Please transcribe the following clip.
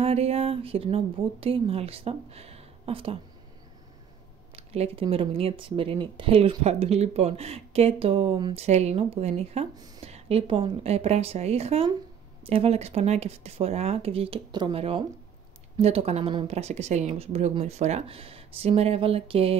Χοιρινό μπούτι, μάλιστα. Αυτά. Λέει και την ημερομηνία τη σημερινή. Τέλος πάντων, λοιπόν. Και το σέλινο που δεν είχα. Λοιπόν, πράσα είχα. Έβαλα και σπανάκι αυτή τη φορά και βγήκε τρομερό. Δεν το έκανα μόνο με πράσα και σέλινο όπως την προηγούμενη φορά. Σήμερα έβαλα και